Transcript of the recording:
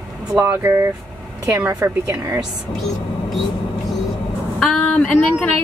Vlogger camera for beginners. And then can I